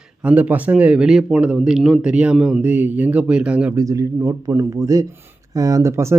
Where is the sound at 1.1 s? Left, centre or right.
Centre.